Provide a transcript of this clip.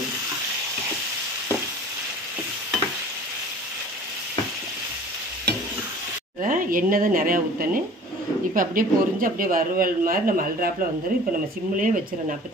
எண்ணெய் தான் நிறையா ஊற்றணும். இப்போ அப்படியே பொரிஞ்சு அப்படியே வறுவல் மாதிரி நம்ம அல்றாப்பில் வந்துடும். இப்போ நம்ம சிம்மிலே வச்சிடணும். அப்போ.